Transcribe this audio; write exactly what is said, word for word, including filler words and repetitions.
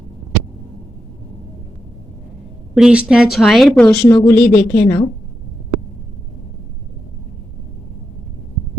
পৃষ্ঠা ছয়ের প্রশ্নগুলি দেখে নাও।